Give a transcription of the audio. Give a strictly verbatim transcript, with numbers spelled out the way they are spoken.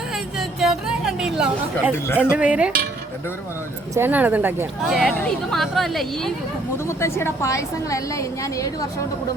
ചേട്ടനെ കണ്ടില്ല. എന്റെ പേര്? എന്റെ പേര് മനോജ്. ചേട്ടനാണ് ഇത് ഉണ്ടാക്കിയത്? ചേട്ടൻ ഇത് മാത്രമല്ല, ഈ മുതുമുത്തശ്ശിയുടെ പായസങ്ങളെല്ലാം ഞാൻ ഏഴ് വർഷം കൊണ്ട് കുടുംബ.